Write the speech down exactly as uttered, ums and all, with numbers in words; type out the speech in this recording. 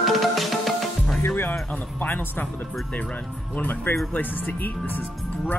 All right, here we are on the final stop of the birthday run. One of my favorite places to eat. This is